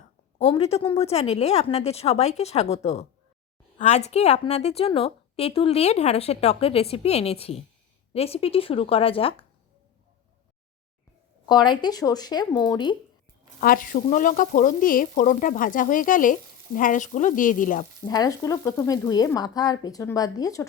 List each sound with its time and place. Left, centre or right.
0.3 s a woman's voice: left
11.4 s speech: centre
13.6 s speech: left
18.0 s speech: centre